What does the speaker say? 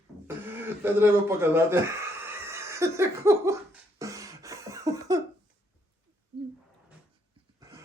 Це треба показати.